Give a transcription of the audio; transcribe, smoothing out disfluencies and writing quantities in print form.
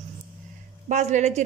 भाजलेले जिरे.